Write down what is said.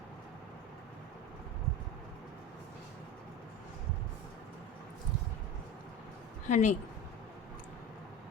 Honey.